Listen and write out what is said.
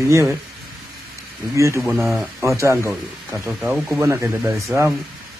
Yenyewe ndugu yetu bwana wa Tanga huyo katoka huko bwana kaenda Dar es Salaam.